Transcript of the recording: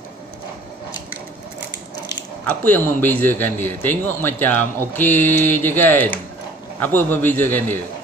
Apa yang membezakan dia? Tengok macam okey je kan? Apa membezakan dia?